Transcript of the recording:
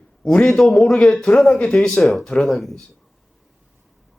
우리도 모르게 드러나게 돼 있어요. 드러나게 돼 있어요.